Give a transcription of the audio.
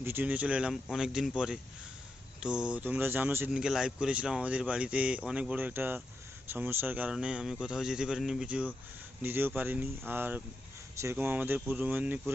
Video নিয়ে চলে এলাম অনেক দিন পরে। তো তোমরা জানো সেদিনকে লাইভ করেছিলাম আমাদের বাড়িতে অনেক বড় একটা সমস্যার কারণে আমি কোথাও যেতে পারিনি, ভিডিও দিতেও পারিনি। আর সেরকম আমাদের পূর্ব মেদিনীপুরে।